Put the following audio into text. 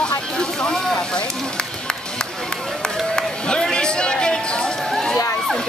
He was on crap, right? 30 seconds. Yeah, I think.